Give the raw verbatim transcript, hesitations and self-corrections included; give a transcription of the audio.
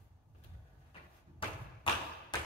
(no speech)